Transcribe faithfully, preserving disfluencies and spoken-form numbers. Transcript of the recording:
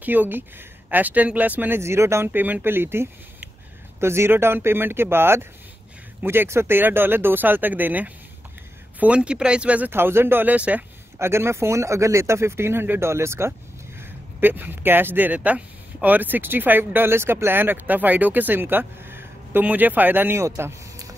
होगी। S ten plus मैंने zero down payment पे ली थी, तो zero down payment के बाद मुझे एक सौ तेरह डॉलर दो साल तक देने। फ़ोन की प्राइस वैसे थाउजेंड डॉलर्स है। अगर मैं फ़ोन अगर लेता fifteen hundred dollars का कैश दे देता और sixty five dollars का प्लान रखता फ़ाइडो के सिम का, तो मुझे फ़ायदा नहीं होता।